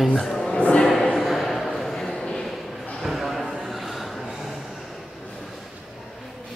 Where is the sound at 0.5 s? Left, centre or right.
Left.